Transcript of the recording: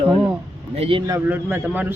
નજીકના પ્લોટમાં તમારું.